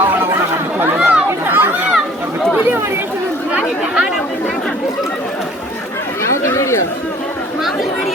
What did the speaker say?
ಯಾವುದು ವಿಡಿಯೋ?